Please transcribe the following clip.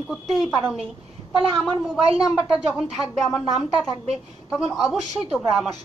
করতেই পারোনি, তাহলে আমার মোবাইল নাম্বারটা যখন থাকবে, আমার নামটা থাকবে, তখন অবশ্যই তোমরা আমার।